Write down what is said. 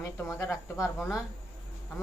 আমি তোমাকে রাখতে পারবো না।